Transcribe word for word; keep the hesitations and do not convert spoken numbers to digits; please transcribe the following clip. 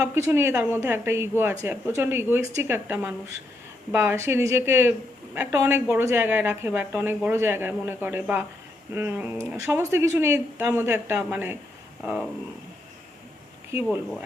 সব কিছু নিয়ে তার মধ্যে একটা ইগো আছে, প্রচণ্ড ইগোইস্টিক একটা মানুষ, বা সে নিজেকে একটা অনেক বড় জায়গায় রাখে বা একটা অনেক বড় জায়গায় মনে করে, বা সমস্ত কিছু নিয়ে তার মধ্যে একটা মানে কী বলবো।